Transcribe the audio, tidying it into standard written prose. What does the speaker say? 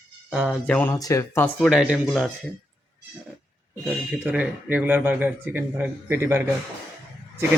যেমন হচ্ছে ফাস্টফুড আইটেমগুলো আছে, ওটার ভিতরে regular burger, chicken burger, patty burger, chicken.